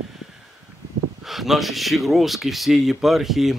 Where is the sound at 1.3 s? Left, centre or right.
Centre.